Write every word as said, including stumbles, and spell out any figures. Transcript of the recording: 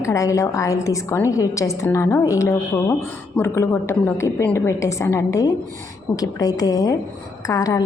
కడాయిలో ఆయిల్ తీసుకొని హీట్ చేస్తున్నాను. ఈలోపు మురుకులు గొట్టంలోకి పిండి పెట్టేశానండి. ఇంక ఇప్పుడైతే కారాలు.